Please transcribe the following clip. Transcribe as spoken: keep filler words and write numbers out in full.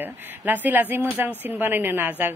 लासै लासै मोजांसिन बानायनो नाजागोन।